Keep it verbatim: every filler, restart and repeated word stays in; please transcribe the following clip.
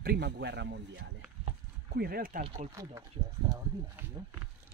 Prima guerra mondiale. Qui in realtà il colpo d'occhio è straordinario.